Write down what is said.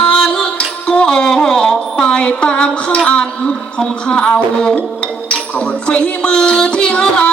นก็ ไปตามขั้นของเขา ขอบคุณครับ ฝีมือที่หา